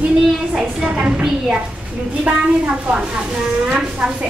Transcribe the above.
ที่นี่ให้ใส่เสื้อกันเปียก อยู่ที่บ้านให้ทำก่อนอาบน้ำทำเสร็จ